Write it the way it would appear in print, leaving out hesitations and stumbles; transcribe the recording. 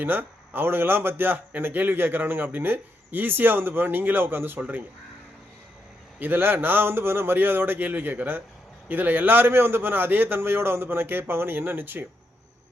அப்படின்னா அவனுங்கெல்லாம் பத்தியா என்ன கேள்வி கேட்குறானுங்க அப்படின்னு ஈஸியாக வந்து நீங்களே உட்காந்து சொல்கிறீங்க. இதில் நான் வந்து பார்த்தீங்கன்னா மரியாதையோட கேள்வி கேட்குறேன். இதில் எல்லாருமே வந்து பார்த்தீங்கன்னா அதே தன்மையோட வந்து பார்த்தீங்கன்னா கேட்பாங்கன்னு என்ன நிச்சயம்?